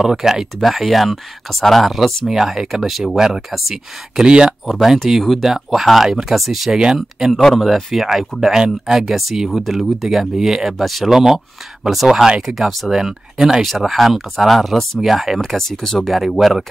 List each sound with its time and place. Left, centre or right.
0.0 s speech: centre
3.2 s speech: centre
4.6 s speech: centre
5.4 s speech: centre
9.5 s speech: centre
15.5 s speech: centre
16.1 s speech: centre